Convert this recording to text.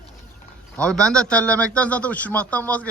Abi ben de terlemekten zaten uçurmaktan vazgeçtim.